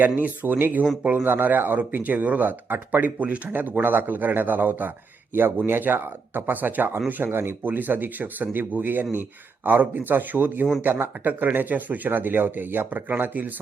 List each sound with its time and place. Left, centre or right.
0.0 s speech: right